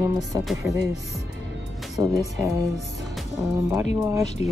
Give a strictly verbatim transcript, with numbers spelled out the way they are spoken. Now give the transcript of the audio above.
I'm a sucker for this. So this has um, body wash,